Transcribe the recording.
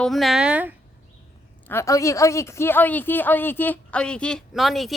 ล้มนะ เอาอีก เอาอีกที เอาอีกที เอาอีกที เอาอีกที นอนอีกที